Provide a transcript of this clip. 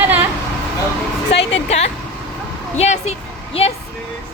Na? Excited ka? Yes.